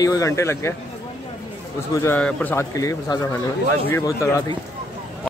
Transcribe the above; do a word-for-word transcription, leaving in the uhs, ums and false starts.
कोई घंटे लग गए उसको जो है प्रसाद के लिए, प्रसाद चढ़ाने में। भाई भीड़ बहुत तगड़ा थी।